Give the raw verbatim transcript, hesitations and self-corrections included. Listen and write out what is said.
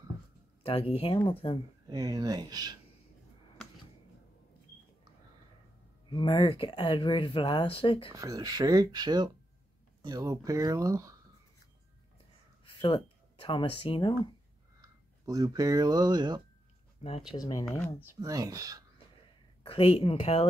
Dougie Hamilton. Very nice. Mark Edward Vlasic. For the Sharks, yep. Yellow parallel. Philip Tomasino. Blue parallel, yep. Matches my nails. Nice. Clayton Keller.